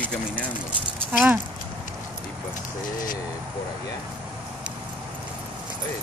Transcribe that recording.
Caminando. Ah. Y pasé por allá.